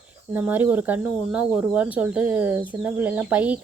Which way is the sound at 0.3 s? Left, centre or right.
Centre.